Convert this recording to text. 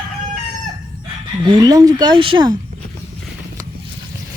Gulang jud kaayo siya.